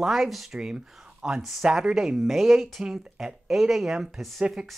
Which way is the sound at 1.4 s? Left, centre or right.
Centre.